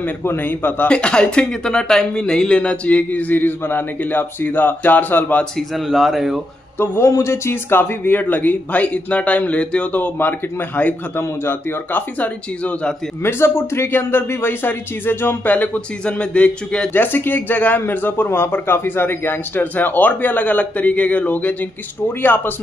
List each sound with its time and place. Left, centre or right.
0.2 s speech: left
0.8 s speech: centre
5.8 s speech: centre
7.1 s speech: left
7.7 s speech: left
13.2 s speech: left; by 16.9 s centre
16.9 s speech: left